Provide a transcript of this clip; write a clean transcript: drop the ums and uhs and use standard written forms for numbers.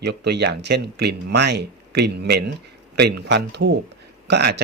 ยกตัวอย่างเช่น กลิ่นไหม้กลิ่นเหม็น กลิ่นควันธูปก็อาจจะ